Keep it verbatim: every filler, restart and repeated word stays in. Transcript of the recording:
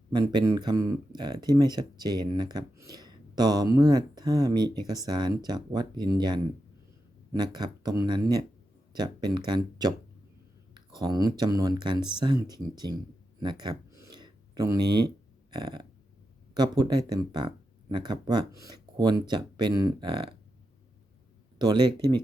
มันเป็นคำที่ไม่ชัดเจนนะครับ ต่อเมื่อถ้ามีเอกสารจากวัดยืนยัน นะครับ ตรงนั้นเนี่ยจะเป็นการจบ ของจำนวนการสร้างจริงๆนะครับ ตรงนี้ ก็พูดได้เต็มปากนะครับว่าควรจะเป็น ตัวเลขที่มี